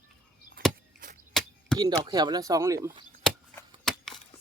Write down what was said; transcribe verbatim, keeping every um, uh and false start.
กินดอกแคบละสองเหลี่ยม